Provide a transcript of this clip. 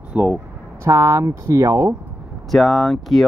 Slow. ชามเขียว ชามเขียว.